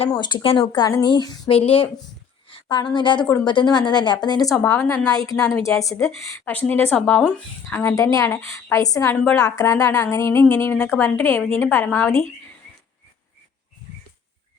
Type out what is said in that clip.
മോഷ്ടിക്കാൻ നോക്കുകയാണ്. നീ വലിയ പണമൊന്നുമില്ലാത്ത കുടുംബത്തിൽ നിന്ന് വന്നതല്ലേ, അപ്പോൾ നിന്റെ സ്വഭാവം നന്നായിരിക്കുന്നതാണ് വിചാരിച്ചത്. പക്ഷെ നിന്റെ സ്വഭാവം അങ്ങനെ തന്നെയാണ്. പൈസ കാണുമ്പോൾ ആക്രാന്താണ്, അങ്ങനെയാണ് ഇങ്ങനെയാണെന്നൊക്കെ പറഞ്ഞിട്ട് രേവതീനെ പരമാവധി.